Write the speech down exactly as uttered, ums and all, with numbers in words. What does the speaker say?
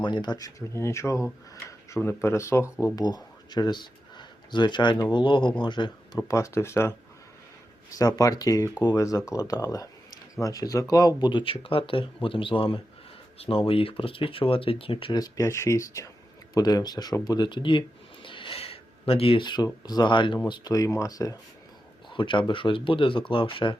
Ні датчиків, ні нічого, щоб не пересохло, бо через звичайну вологу може пропасти вся, вся партія, яку ви закладали. Значить, заклав, буду чекати, будемо з вами знову їх просвічувати днів через п'ять-шість. Подивимося, що буде тоді. Надіюсь, що в загальному з тої маси хоча б щось буде, заклав ще.